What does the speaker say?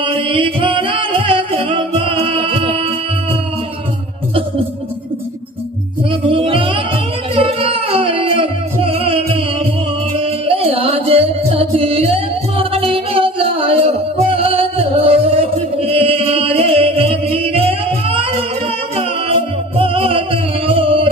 આજે નથી રે પાણીનો જાયો. આજે નથી રે.